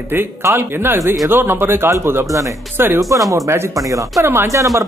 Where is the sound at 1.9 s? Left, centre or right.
Right.